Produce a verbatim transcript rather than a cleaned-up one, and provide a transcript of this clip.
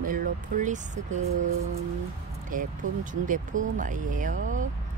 멜로폴리스금 대품 중대품 아이예요.